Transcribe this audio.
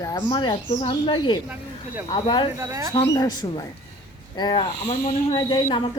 আমার এত ভালো লাগে। আবার সন্ধ্যার সময় আমার মনে হয় যাই না আমার।